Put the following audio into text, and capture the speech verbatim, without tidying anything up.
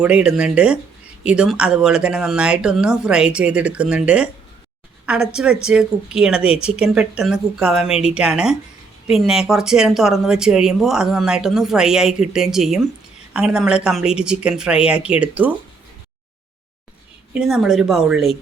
കൂടെ ഇടുന്നുണ്ട്. ഇതും അതുപോലെ തന്നെ നന്നായിട്ടൊന്ന് ഫ്രൈ ചെയ്തെടുക്കുന്നുണ്ട്. അടച്ച് വെച്ച് കുക്ക് ചെയ്യണത് ചിക്കൻ പെട്ടെന്ന് കുക്കാവാൻ വേണ്ടിയിട്ടാണ്. പിന്നെ കുറച്ച് നേരം തുറന്ന് വെച്ച് കഴിയുമ്പോൾ അത് നന്നായിട്ടൊന്ന് ഫ്രൈ ആയി കിട്ടുകയും ചെയ്യും. അങ്ങനെ നമ്മൾ complete chicken fry ആക്കി എടുത്തു. ഇനി നമ്മളൊരു ബൗളിലേക്ക്